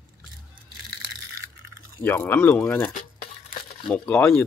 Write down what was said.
Giòn lắm luôn cả nhà. Một gói như.